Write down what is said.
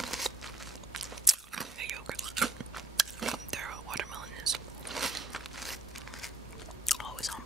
The yogurt. Their watermelon is always on.